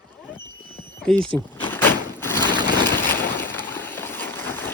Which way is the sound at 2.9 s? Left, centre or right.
Left.